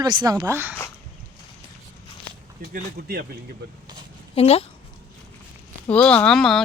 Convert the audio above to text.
பறிச்சுதாங்கப்பா. இருக்கிறதுல குட்டி ஆப்பிள் இங்கே பாரு. எங்க? ஓ ஆமாம்.